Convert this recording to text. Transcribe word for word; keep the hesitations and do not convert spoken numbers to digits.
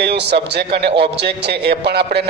ગયું. સબ્જેક્ટ અને ઓબ્જેક્ટ છે એ પણ આપણે.